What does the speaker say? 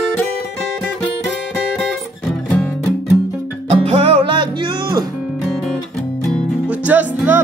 A pearl like you would just love.